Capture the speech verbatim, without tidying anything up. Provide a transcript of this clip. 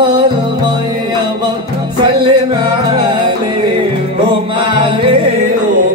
المية سلم عليهم عليهم.